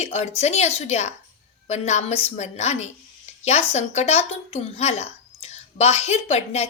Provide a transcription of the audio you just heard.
अडचणी असू द्या, पण नामस्मरणाने या संकटातून तुम्हाला बाहेर पडण्याची.